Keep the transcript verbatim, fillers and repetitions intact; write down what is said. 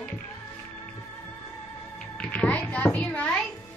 Right, Gabby, right?